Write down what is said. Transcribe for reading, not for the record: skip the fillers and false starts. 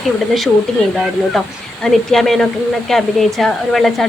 ഇവിടുന്ന് ഷൂട്ടിങ് ചെയ്തായിരുന്നു കേട്ടോ. നിത്യ മേനോനൊക്കെ അഭിനയിച്ച ഒരു വെള്ളച്ചാട്ടം.